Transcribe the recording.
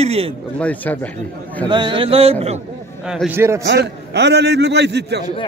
ريال. الله يسامح لي. الله يربحو. اش دايرة في السن؟ أنا اللي بغيتي انت.